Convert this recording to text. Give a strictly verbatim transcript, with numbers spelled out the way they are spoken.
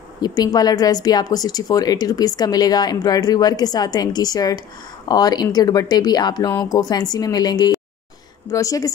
ये पिंक वाला ड्रेस भी आपको sixty four eighty rupees का मिलेगा। एम्ब्रॉयडरी वर्क के साथ है इनकी शर्ट और इनके दुपट्टे भी आप लोगों को फैंसी में मिलेंगे। ब्रोशिया के।